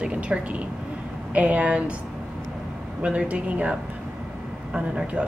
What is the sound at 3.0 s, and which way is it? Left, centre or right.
Speech, right.